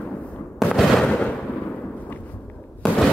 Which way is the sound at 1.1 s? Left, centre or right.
Centre.